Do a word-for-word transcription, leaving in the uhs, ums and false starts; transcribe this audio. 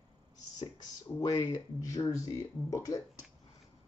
Six-way jersey booklet.